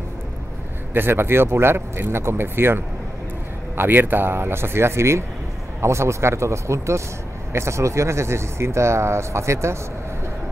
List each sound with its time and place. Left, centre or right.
0.9 s speech: right